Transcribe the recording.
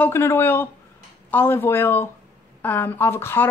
Coconut oil, olive oil, avocado.